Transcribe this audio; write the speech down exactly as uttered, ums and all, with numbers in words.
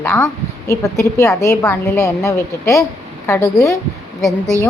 இப்போ திருப்பி அதே பாண்லியில் எண்ணெய் விட்டுட்டு கடுகு, வெந்தயம்.